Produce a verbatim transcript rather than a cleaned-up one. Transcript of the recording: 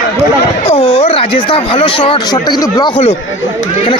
ও রাজেশ দা, ভালো শট, শটটা কিন্তু ব্লক হলো এখানে।